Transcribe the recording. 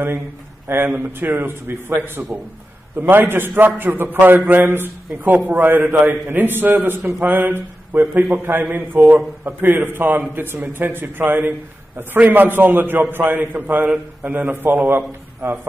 Learning and the materials to be flexible. The major structure of the programs incorporated an in-service component where people came in for a period of time and did some intensive training, a 3 months on-the-job training component, and then a follow-up.